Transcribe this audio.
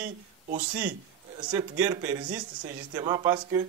Aussi, cette guerre persiste, c'est justement parce que